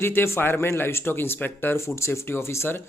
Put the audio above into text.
રીતે fireman, livestock inspector, food safety officer.